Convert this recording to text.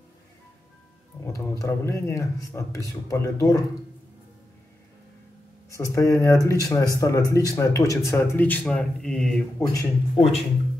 Вот оно травление с надписью Полидор. Состояние отличное, сталь отличная, точится отлично и очень-очень.